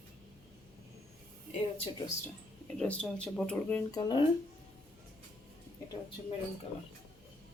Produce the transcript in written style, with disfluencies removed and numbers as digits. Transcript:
এই হচ্ছে ড্রেসটা। এই ড্রেসটা হচ্ছে bottle green colour, এটা হচ্ছে মেরুন কালার।